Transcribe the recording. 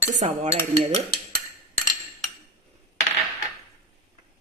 സവാള അരിഞ്ഞത്.